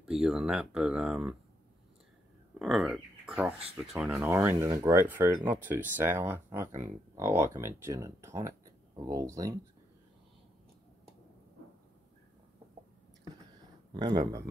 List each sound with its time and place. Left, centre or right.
0.0 s speech: centre
2.6 s speech: centre
13.9 s speech: centre